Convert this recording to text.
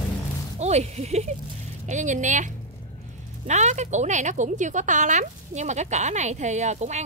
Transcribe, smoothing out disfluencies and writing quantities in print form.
Ui, cả nhà nhìn nè. Nó cái củ này nó cũng chưa có to lắm, nhưng mà cái cỡ này thì cũng ăn.